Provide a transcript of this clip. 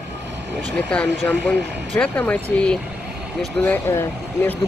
Мы ж летаем джамбо-джетом эти между